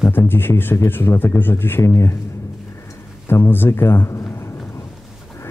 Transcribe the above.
Na ten dzisiejszy wieczór, dlatego że dzisiaj mnie ta muzyka.